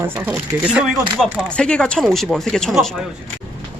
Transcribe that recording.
한 쌍 사면 어떡해. 이게 지금 이거 누가 파? 세 개가 1,050원, 세 개 1,050원. 누가 봐요 지금?